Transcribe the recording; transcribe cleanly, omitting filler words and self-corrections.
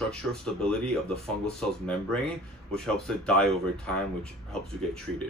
Structural stability of the fungal cell's membrane, which helps it die over time, which helps you get treated.